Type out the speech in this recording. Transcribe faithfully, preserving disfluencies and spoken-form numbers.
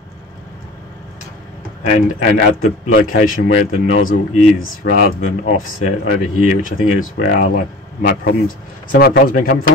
And, and at the location where the nozzle is, rather than offset over here, which I think is where like my problems, some of my problems been coming from.